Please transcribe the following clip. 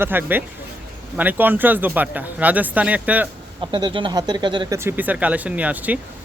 থাকবে, মানে কন্ট্রাস্ট দোপাট্টা। রাজস্থানে একটা আপনাদের জন্য হাতের কাজের একটা থ্রি পিসের কালেকশন নিয়ে আসছি।